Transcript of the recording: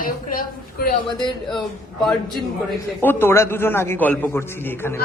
নায়করা হুট করে আমাদের বার্জিন করেছে। ও, তোরা দুজন আগে গল্প করছিলি এখানে।